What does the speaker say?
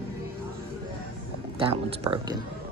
That one's broken.